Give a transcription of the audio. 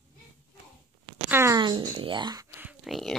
And yeah, right